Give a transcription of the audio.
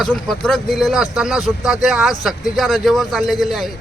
पत्रक दिलेलं असताना सुद्धा ते आज सक्तीच्या रजेवर चालले गेले आहे.